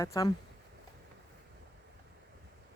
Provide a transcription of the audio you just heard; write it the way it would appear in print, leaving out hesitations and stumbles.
Polecam.